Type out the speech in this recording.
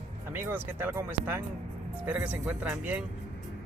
Amigos, ¿qué tal? ¿Cómo están? Espero que se encuentran bien.